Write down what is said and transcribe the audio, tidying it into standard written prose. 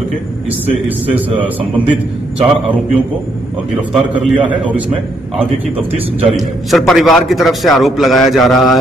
इससे संबंधित 4 आरोपियों को गिरफ्तार कर लिया है और इसमें आगे की तफ्तीश जारी है। सर, परिवार की तरफ से आरोप लगाया जा रहा।